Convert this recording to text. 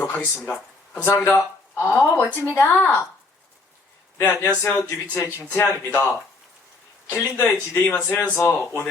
하겠습니다. 감사합니다. 멋집니다. 네, 안녕하세요. 뉴비트의 김태양입니다. 캘린더에 디데이만 세면서 오늘